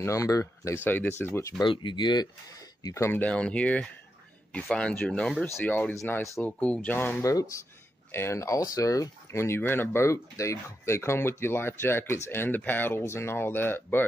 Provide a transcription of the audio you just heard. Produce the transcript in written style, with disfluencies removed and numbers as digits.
Number. They say this is which boat you get. You come down here, you find your number. See all these nice little cool Johnboats. And also, when you rent a boat, they come with your life jackets and the paddles and all that. But